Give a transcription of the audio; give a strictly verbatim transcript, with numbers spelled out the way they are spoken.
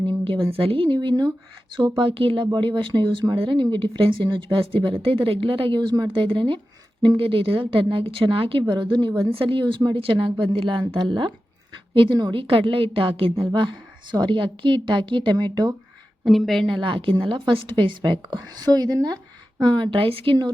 ನಿಮಗೆ ಒಂದ್ಸಲಿ. ನೀವು ಇನ್ನೂ ಸೋಪ್ ಹಾಕಿ ಇಲ್ಲ ಬಾಡಿ ವಾಶ್ನ ಯೂಸ್ ಮಾಡಿದ್ರೆ ನಿಮಗೆ ಡಿಫ್ರೆನ್ಸ್ ಇನ್ನೂ ಜಾಸ್ತಿ ಬರುತ್ತೆ. ಇದು ರೆಗ್ಯುಲರಾಗಿ ಯೂಸ್ ಮಾಡ್ತಾಯಿದ್ರೇ ನಿಮಗೆ ರಿಸಲ್ಟ್ ಚೆನ್ನಾಗಿ ಚೆನ್ನಾಗಿ ಬರೋದು. ನೀವು ಒಂದ್ಸಲಿ ಯೂಸ್ ಮಾಡಿ ಚೆನ್ನಾಗಿ ಬಂದಿಲ್ಲ ಅಂತಲ್ಲ. ಇದು ನೋಡಿ, ಕಡಲೆ ಹಿಟ್ಟು ಹಾಕಿದ್ನಲ್ವ, ಸಾರಿ ಅಕ್ಕಿ ಹಿಟ್ಟು ಹಾಕಿ tomato ನಿಂಬೆಹಣ್ಣೆಲ್ಲ ಹಾಕಿದ್ನಲ್ಲ first face pack. So ಇದನ್ನು ಡ್ರೈ ಸ್ಕಿನ್.